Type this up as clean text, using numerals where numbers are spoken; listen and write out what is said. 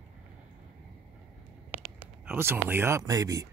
I was only up maybe